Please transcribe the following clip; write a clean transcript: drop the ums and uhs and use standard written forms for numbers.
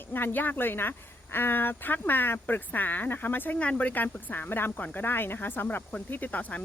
งานยากเลยนะ ทักมาปรึกษานะคะ มาใช้งานบริการปรึกษามาดามก่อนก็ได้นะคะสำหรับคนที่ติดต่อสา